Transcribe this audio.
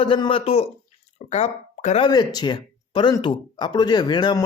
ઉત્પાદનમાં તો કાપ કરાવે જ છે, પરંતુ આપણો જે વેણા.